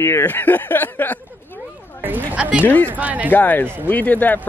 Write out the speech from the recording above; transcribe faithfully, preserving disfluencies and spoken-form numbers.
Year. I think it was fun. Guys, we did that for